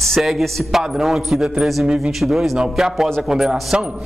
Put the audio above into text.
Segue esse padrão aqui da 13.022, não, porque após a condenação,